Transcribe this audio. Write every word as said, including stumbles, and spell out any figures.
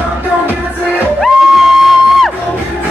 Don't give it to you.